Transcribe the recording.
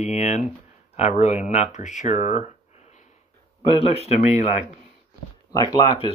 I really am not for sure. But it looks to me like life is